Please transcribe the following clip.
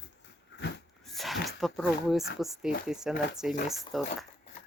Зараз попробую спуститися на цей місток.